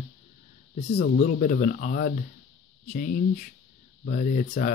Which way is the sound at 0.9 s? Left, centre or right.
Left.